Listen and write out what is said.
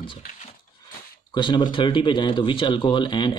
Answer. Question number 30 पे जाएं तो which alcohol and